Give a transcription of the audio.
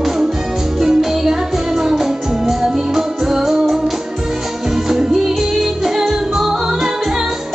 君が手招く波音気づいても。